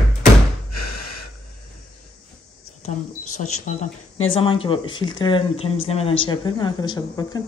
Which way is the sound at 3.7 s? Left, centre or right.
Left.